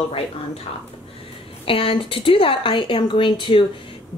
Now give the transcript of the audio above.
Right on top. And to do that, I am going to